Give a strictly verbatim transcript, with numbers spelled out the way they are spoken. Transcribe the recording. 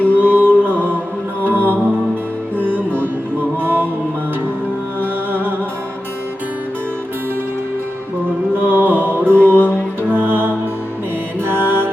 หลอกน้องคือหมดมองมา บ่ล่อรวงกลางแม่นาง.